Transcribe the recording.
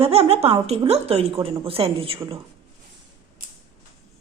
এভাবে আমরা পাউরুটিগুলো তৈরি করে নেবো, স্যান্ডউইচগুলো।